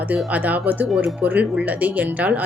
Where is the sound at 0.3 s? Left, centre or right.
Right.